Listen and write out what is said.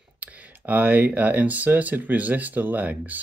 I inserted resistor legs.